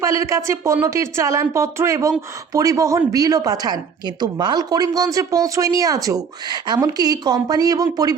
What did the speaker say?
পালের কাছে পণ্যটির চালানপত্র এবং পরিবহন বিলও পাঠান, কিন্তু মাল করিমগঞ্জে পৌঁছয়নি আজও। এমনকি কোম্পানি এবং